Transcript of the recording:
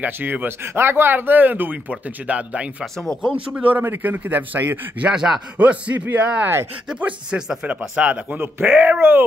Negativas, aguardando o importante dado da inflação ao consumidor americano que deve sair já já, o CPI. Depois de sexta-feira passada, quando o payroll